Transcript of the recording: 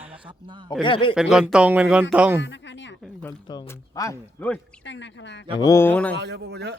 โอเคพี่ เป็นคนตรงเป็นคนตรง นะคะเนี่ย เป็นคนตรง ไปลุย แป้งนาคารา โอ้โหนั่น เยอะเยอะ.